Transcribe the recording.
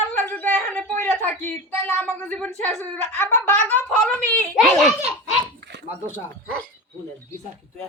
আল্লাহ, যদি এখানে পইরা থাকি তাহলে আমাকে জীবন শেষ হয়ে যাবে। আব্বা, বাগো, ফলো মি। মাদ্রাসা শুনেন, বিচার কিন্তু।